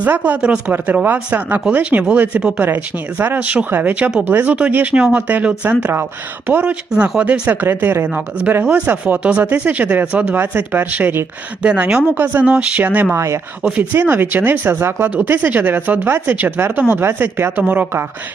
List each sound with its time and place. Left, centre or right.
0.0 s speech: right
3.7 s speech: right
4.7 s speech: right
7.4 s speech: right
11.6 s speech: centre
12.1 s speech: right
12.5 s speech: centre
13.1 s speech: right
13.6 s speech: centre
13.9 s speech: right
15.4 s speech: right
17.6 s speech: right